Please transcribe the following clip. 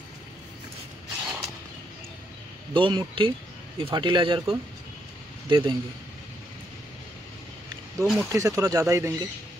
2 मुट्ठी ये फर्टिलाइज़र को दे देंगे, 2 मुट्ठी से थोड़ा ज़्यादा ही देंगे।